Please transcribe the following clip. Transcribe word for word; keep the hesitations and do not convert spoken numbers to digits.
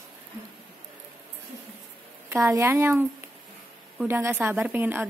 Kalian yang udah nggak sabar pengen order.